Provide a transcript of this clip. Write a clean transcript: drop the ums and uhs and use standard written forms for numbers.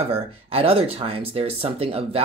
At other times, there is something of